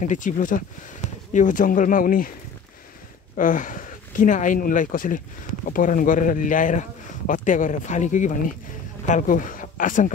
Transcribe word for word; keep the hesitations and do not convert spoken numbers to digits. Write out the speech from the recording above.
अत्यन्तै चिप्लो छ। यो जङ्गलमा उनी किन आइन्, उनलाई कसैले अपहरण गरेर ल्याएर हत्या गरेर फालेको कि भन्ने खालको आशंका।